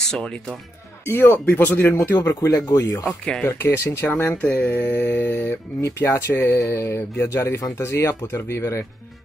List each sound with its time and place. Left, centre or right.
0.0 s speech: centre
1.0 s speech: left
2.0 s speech: left
3.1 s speech: centre
3.4 s speech: left
4.2 s speech: left
5.8 s speech: left
6.6 s mantra: left
7.3 s speech: left